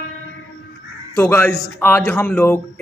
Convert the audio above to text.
तो गाइस आज हम लोग।